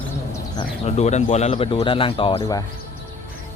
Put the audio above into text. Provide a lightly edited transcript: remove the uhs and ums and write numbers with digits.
เราดูด้านบนแล้วเราไปดูด้านล่างต่อดีกว่า